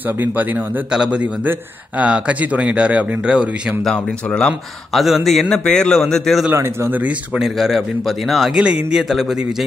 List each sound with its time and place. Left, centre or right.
0.2 s a man's voice: right
3.8 s speech: centre
4.9 s a man's voice: centre
6.5 s speech: right
7.3 s a man's voice: centre
8.5 s a man's voice: centre